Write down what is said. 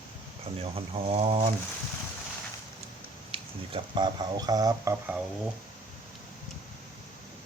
ข้าวเหนียวฮ้อนๆ นี่กับปลาเผาครับ ปลาเผา